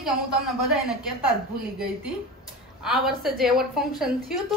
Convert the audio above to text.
કે હું તમને બધાને કહેતા જ ભૂલી ગઈ હતી. આ વર્ષે જે એવોર્ડ ફંક્શન થયું હતું.